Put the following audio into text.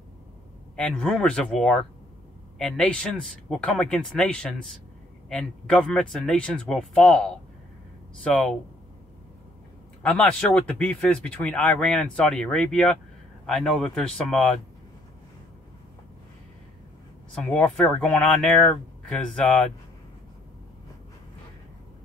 and rumors of war, and nations will come against nations, and governments and nations will fall. So I'm not sure what the beef is between Iran and Saudi Arabia. I know that there's some warfare going on there because